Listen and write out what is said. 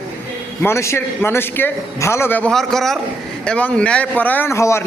মানুষকে ভালো ব্যবহার করার এবং ন্যায়পরায়ণ হওয়ার।